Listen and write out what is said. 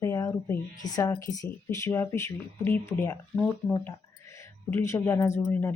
रुपये, खिसा खिसे, पिशव्या पिशवी, पुडी पुड्या, नोट नोटा. पुढील शब्दांना जुळून येणारे.